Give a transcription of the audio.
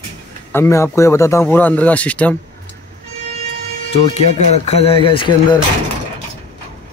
अब मैं आपको ये बताता हूँ पूरा अंदर का सिस्टम, जो क्या क्या रखा जाएगा इसके अंदर।